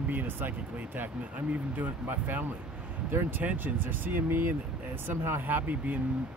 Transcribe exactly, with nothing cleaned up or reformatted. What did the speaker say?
Being a psychically attacked, and I'm even doing it my family. Their intentions, they're seeing me and, and somehow happy being.